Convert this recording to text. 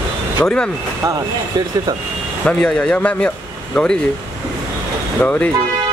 Gauri ma'am. हाँ हाँ, सेठ से सर। मैम या मैम या। गौरी जी, गौरी जी।